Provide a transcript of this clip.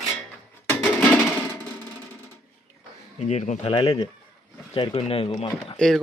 এই যে এরকম ফেলাইলে যে চার কন্যা হইব মালটা। এরকম।